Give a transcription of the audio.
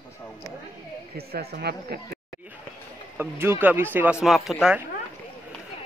हिस्सा समाप्त करते। अब जू का भी सेवा समाप्त होता है।